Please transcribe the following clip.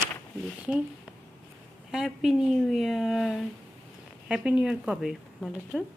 দেখি। Happy new year. Happy new year কবে বলো তো?